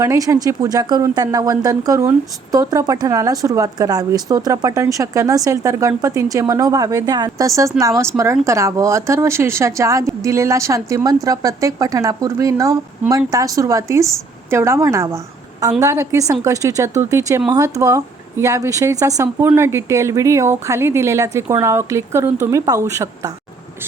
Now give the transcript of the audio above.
गणेशांची पूजा करून त्यांना वंदन करून स्तोत्रपठणाला सुरुवात करावी. स्तोत्रपठण शक्य नसेल तर गणपतींचे मनोभावे ध्यान तसंच नामस्मरण करावं. अथर्व शीर्षाच्या आधी दिलेला शांती मंत्र प्रत्येक पठणापूर्वी न म्हणता सुरुवातीस तेवढा म्हणावा. अंगारकी संकष्टी चतुर्थीचे महत्त्व याविषयीचा संपूर्ण डिटेल व्हिडिओ खाली दिलेल्या त्रिकोणावर क्लिक करून तुम्ही पाहू शकता.